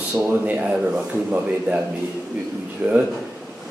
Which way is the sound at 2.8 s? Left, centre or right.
Right.